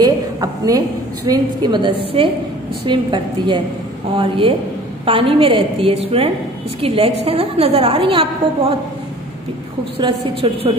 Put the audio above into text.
ये अपने स्विम्स की मदद से स्विम करती है और ये पानी में रहती है। स्टूडेंट, इसकी लेग्स है ना, नज़र आ रही हैं आपको, बहुत खूबसूरत सी छोटी छोटी।